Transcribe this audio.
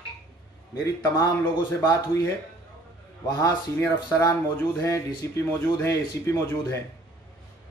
मेरी तमाम लोगों से बात हुई है, वहाँ सीनियर अफसरान मौजूद हैं, डीसीपी मौजूद हैं, एसीपी मौजूद हैं।